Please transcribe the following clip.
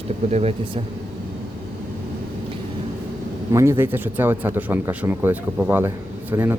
Подивитися. Мені здається, що це оця тушонка, що ми колись купували. Свинина.